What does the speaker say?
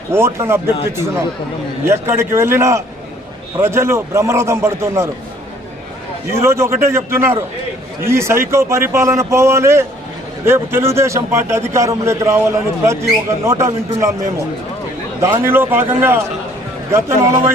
ఓట్లను అభ్యర్థిస్తున్నాం. ఎక్కడికి వెళ్ళినా ప్రజలు బ్రహ్మరథం పడుతున్నారు. ఈరోజు ఒకటే చెప్తున్నారు, ఈ సైకో పరిపాలన పోవాలి, రేపు తెలుగుదేశం పార్టీ అధికారంలోకి రావాలని ప్రతి ఒక్క నోటా వింటున్నాం మేము. దానిలో భాగంగా గత 40